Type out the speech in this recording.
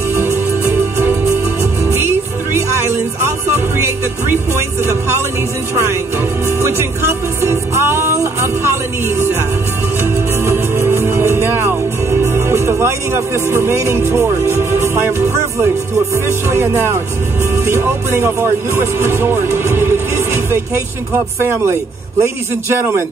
These three islands also create the 3 points of the Polynesian Triangle, which encompasses all of Polynesia. And now, with the lighting of this remaining torch, I am privileged to officially announce the opening of our newest resort in the Disney Vacation Club family. Ladies and gentlemen,